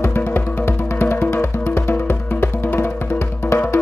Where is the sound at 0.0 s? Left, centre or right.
Left.